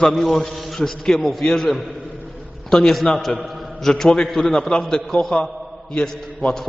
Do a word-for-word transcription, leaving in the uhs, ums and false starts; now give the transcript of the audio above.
Miłość wszystkiemu wierzy. To nie znaczy, że człowiek, który naprawdę kocha, jest łatwo.